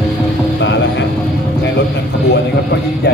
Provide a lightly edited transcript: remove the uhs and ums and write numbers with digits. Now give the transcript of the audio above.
มาแล้วฮะแค่รถนำขบวนนะครับก็ยิ่งใหญ่